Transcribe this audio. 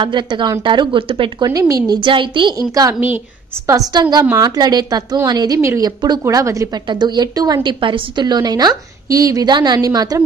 జాగ్రత్తగా ఉంటారు. గుర్తుపెట్టుకోండి, మీ నిజాయితీ ఇంకా మీ స్పష్టంగా మాట్లాడే తత్వం అనేది మీరు ఎప్పుడు కూడా వదిలిపెట్టద్దు. ఎటువంటి పరిస్థితుల్లోనైనా ఈ విధానాన్ని మాత్రం.